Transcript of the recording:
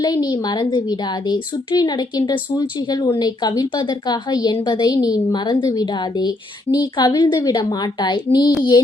நீ மறந்து விடாதே. சுற்றி நடக்கின்ற சூழ்ச்சிகள் உன்னை கவிழ்ப்பதற்காக என்பதை நீ மறந்து விடாதே. நீ கவிழ்ந்து விட மாட்டாய். நீ.